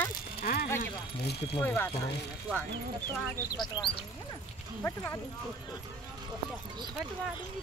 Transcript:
हाँ। कोई बात नहीं, तो आगे बटवा दूंगी, है ना, बटवा दूंगी, बटवा दूंगी।